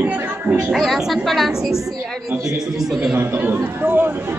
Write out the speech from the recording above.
Ay, asan pala ang CCR dito? At sa ganito pong pagkakataon, Doon.